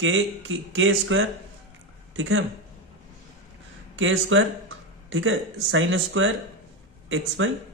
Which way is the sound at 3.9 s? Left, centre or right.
Right.